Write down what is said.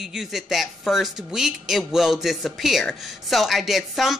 You use it that first week, it will disappear. So I did some